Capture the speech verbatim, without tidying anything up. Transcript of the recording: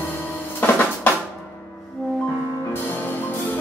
(no speech)